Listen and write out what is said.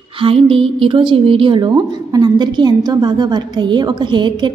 hi అండి, ఈరోజు ఈ వీడియోలో మనందరికీ ఎంతో బాగా వర్క్ అయ్యే ఒక హెయిర్ కేర్